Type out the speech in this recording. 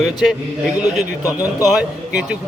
হয়েছে, এগুলো যদি তদন্ত হয়, কেটে।